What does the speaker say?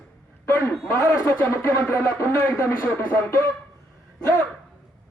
पण महाराष्ट्राच्या मुख्यमंत्र्याला पुन्हा एकदा मी शेवटी सांगतो, जर